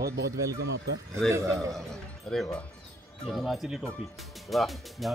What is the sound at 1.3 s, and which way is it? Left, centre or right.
Speech, right.